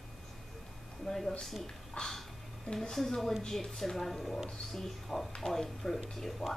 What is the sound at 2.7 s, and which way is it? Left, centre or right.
Speech, centre.